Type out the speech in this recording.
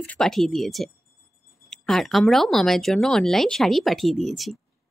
পাঠিয়ে দিয়েছে। আর আমরাও মামার জন্য অনলাইন শাড়ি পাঠিয়ে দিয়েছি।